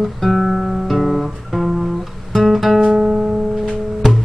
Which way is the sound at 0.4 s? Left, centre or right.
Centre.